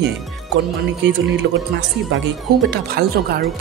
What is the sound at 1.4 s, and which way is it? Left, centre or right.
Speech, right.